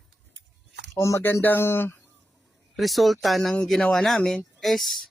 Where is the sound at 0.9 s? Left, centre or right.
Left.